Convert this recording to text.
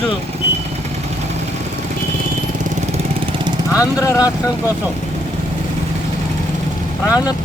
ఆంధ్ర రాష్ట్రం కోసం ప్రాణ.